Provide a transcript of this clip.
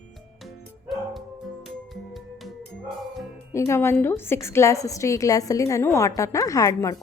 ಈಗ ಒಂದು 6 ಗ್ಲಾಸಷ್ಟು ಈ ಗ್ಲಾಸಲ್ಲಿ ನಾನು ವಾಟರ್ನ ಆ್ಯಡ್ ಮಾಡ್ಕೊ.